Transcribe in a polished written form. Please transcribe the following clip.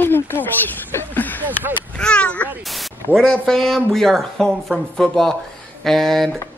Oh my gosh. What up, fam? We are home from football, and